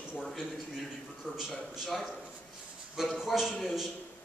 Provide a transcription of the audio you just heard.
Support in the community for curbside recycling. But the question is,